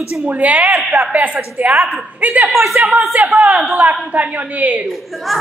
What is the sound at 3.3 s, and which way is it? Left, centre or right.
A woman's voice, right.